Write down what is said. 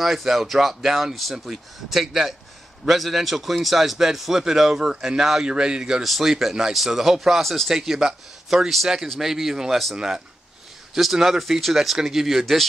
Knife that'll drop down. You simply take that residential queen size bed, flip it over, and now you're ready to go to sleep at night. So the whole process takes you about 30 seconds, maybe even less than that. Just another feature that's going to give you additional